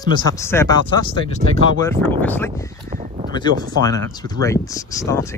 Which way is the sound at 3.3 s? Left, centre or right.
Centre.